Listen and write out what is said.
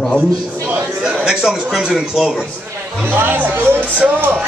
Problems? Next song is Crimson and Clover. Good song.